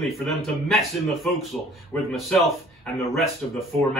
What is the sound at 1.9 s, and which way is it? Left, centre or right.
A man's voice, centre.